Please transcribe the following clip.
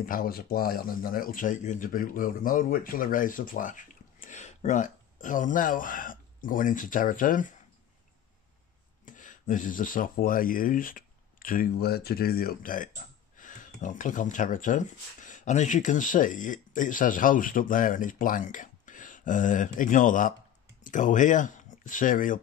Power supply on, and then it'll take you into bootloader mode, which will erase the flash. Right, so now going into TeraTerm. This is the software used to do the update. I'll click on TeraTerm, and as you can see, it says host up there and it's blank. Ignore that. Go here, serial.